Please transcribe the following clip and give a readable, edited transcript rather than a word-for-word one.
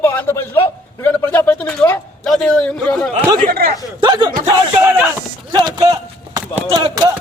ఆంధ్రప్రదేశ్లో నువ్వేమైనా ప్రజాప్రతినిధివా లేకపోతే?